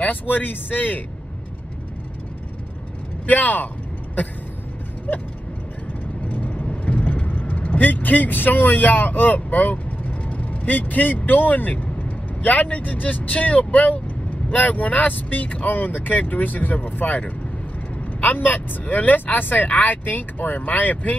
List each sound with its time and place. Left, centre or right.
0.0 s speech: left
3.3 s a sound: left
6.2 s vehicle: left
7.7 s speech: left
18.2 s speech: left